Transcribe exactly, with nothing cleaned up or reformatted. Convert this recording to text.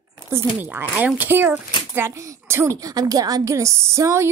Listen to me. I, I don't care that Tony. I'm gonna I'm gonna sell you.